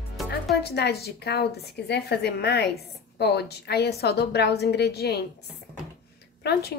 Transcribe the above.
A quantidade de calda, se quiser fazer mais, pode. Aí é só dobrar os ingredientes. Prontinho.